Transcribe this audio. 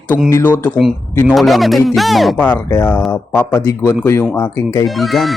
Itong niluto kong tinolang native, mga par, kaya papadiguan ko yung aking kaibigan.